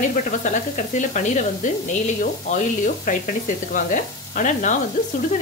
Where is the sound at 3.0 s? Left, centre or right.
Left.